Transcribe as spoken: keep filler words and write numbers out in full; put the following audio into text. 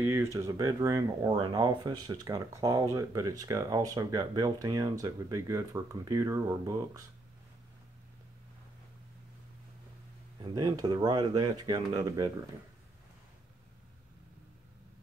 Used as a bedroom or an office. It's got a closet, but it's got also got built-ins that would be good for a computer or books. And then to the right of that, you got another bedroom.